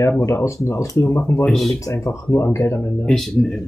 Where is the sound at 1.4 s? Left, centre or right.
Centre.